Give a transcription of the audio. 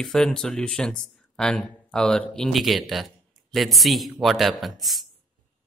Different solutions and our indicator. Let's see what happens.